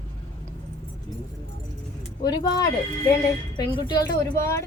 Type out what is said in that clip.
ഒരുപാട് വേണ്ടേ പെൺകുട്ടികളുടെ ഒരുപാട്.